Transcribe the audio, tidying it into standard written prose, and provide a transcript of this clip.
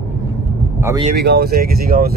अब ये भी गांव से है, किसी गांव से।